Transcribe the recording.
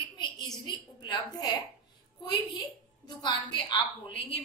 में इजीली उपलब्ध है, कोई भी दुकान पे आप बोलेंगे।